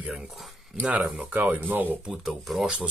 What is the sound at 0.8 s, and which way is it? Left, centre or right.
Speech, right.